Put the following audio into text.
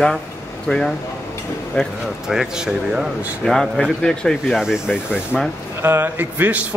Jaar, 2 jaar? Echt? Ja, het traject is 7 jaar. Dus, ja, het hele traject 7 jaar ben ik bezig geweest. Maar ik wist.